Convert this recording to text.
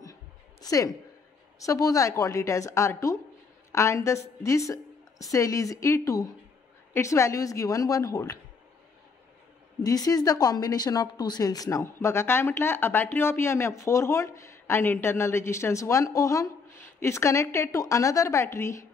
Same. Suppose I called it as R2 and this cell is E2. Its value is given 1 volt. This is the combination of two cells now. बघा काय म्हटलं आहे, a battery of EMF 4 volt and internal resistance 1 ohm is connected to another battery.